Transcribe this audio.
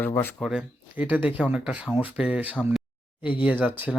চাষবাস করে। এটা দেখে অনেকটা সাহস পেয়ে সামনে এগিয়ে যাচ্ছিলাম।